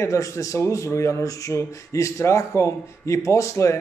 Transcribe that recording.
Gledašte sa uzrujanošću i strahom i posle.